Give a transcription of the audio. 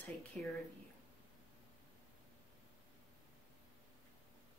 Take care of you.